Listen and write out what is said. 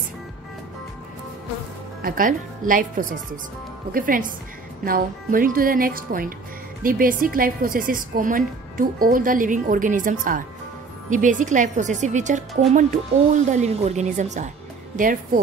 Are called life processes. Okay friends, now moving to the next point. The basic life processes common to all the living organisms are. The basic life processes which are common to all the living organisms are. There are four.